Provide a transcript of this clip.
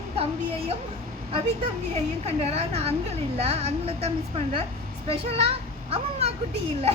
தம்பியையும் அபி தம்பியையும் கண்டாரா. நான் அங்கிள் இல்லை, அங்கிளை தான் மிஸ் பண்ணுறேன். ஸ்பெஷலாக அம்மம்மா குட்டி இல்லை.